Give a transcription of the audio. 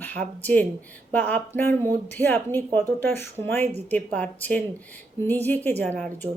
ভাবছেন বা আপনার মধ্যে আপনি কতটা সময় দিতে পারছেন নিজেকে জানার জন্য।